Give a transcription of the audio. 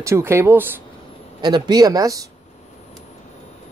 Two cables and the BMS.